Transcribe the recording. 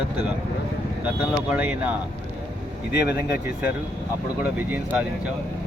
గతంలో కూడా ఈయన ఇదే విధంగా చేశారు. అప్పుడు కూడా విజయం సాధించాం.